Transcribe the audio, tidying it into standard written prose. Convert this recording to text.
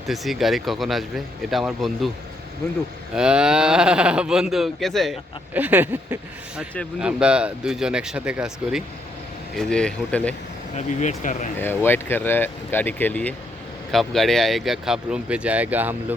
করতেছি গাড়ি কখন আসবে। এটা আমার বন্ধু। বন্ধু। বন্ধু কেসে? আচ্ছা বন্ধু। আমরা দুইজন একসাথে কাজ করি এই যে হোটেলে। अभी वेट कर रहे हैं। वेट कर रहा है गाड़ी के लिए, कब गाड़ी आएगा, कब रूम पे जाएगा हम लोग।